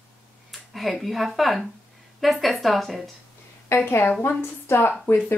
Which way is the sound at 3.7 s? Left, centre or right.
Left.